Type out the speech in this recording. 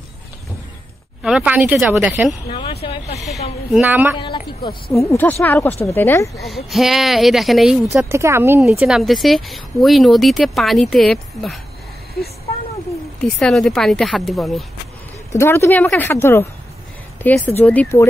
আমরা পানিতে যাব, দেখেন। নামা উঠার সময় আরো কষ্ট হবে, তাই না? হ্যাঁ, এই দেখেন, এই উঁচার থেকে আমি নিচে নামতেছি, ওই নদীতে পানিতে, তিস্তা নদী পানিতে হাত দিব আমি। তো ধরো, তুমি আমাকে হাত ধরো, ঠিক আছে? যদি পড়ে।